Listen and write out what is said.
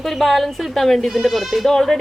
ഒരു ബാലൻസ് കിട്ടാൻ വേണ്ടി ഇതിന്റെ പുറത്ത് ഇത് ഓൾറെഡി.